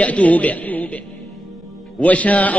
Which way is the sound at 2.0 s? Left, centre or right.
Left.